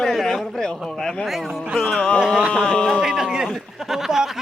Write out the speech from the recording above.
Kaya mo na, pre. Oh, kaya mo na. Okay lang yan. Oh, fuck.